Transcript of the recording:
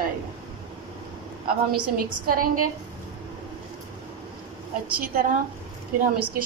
अब हम इसे मिक्स करेंगे अच्छी तरह, फिर हम इसके।